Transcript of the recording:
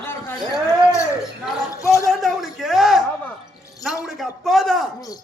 நான் அப்பா தான்டா உனக்கு. நான் உனக்கு அப்பா தான்.